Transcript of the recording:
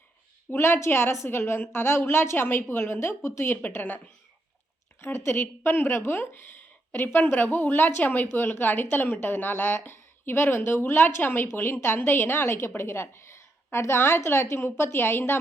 உள்ளாட்சி அரசுகள் அதாவது உள்ளாட்சி அமைப்புகள் வந்து புத்துயிர் பெற்றன. அடுத்து ரிப்பன் பிரபு உள்ளாட்சி அமைப்புகளுக்கு அடித்தளமிட்டதுனால இவர் வந்து உள்ளாட்சி அமைப்புகளின் தந்தை என அழைக்கப்படுகிறார். அடுத்து 1935ஆம்.